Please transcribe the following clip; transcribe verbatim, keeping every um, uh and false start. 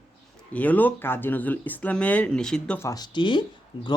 এ হলো কাজী নজরুল ইসলামের নিষিদ্ধ পাঁচটি গ্রন্থ।